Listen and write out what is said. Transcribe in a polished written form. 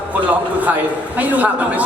คนร้องคือใคร ไม่รู้ ภาพมันไม่